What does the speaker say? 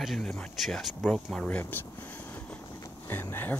Into my chest, broke my ribs. And ever